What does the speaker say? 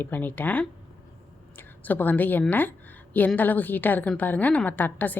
பண்ணிட்டேன். ஸோ இப்போ வந்து எண்ணெய் எந்த அளவு ஹீட்டாக இருக்குன்னு பாருங்கள். நம்ம தட்டை.